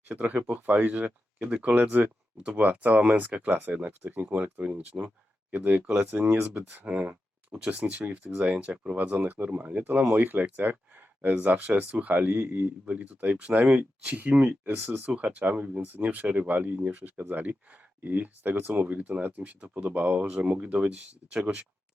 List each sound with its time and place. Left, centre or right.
0.1 s speech: right
20.2 s speech: centre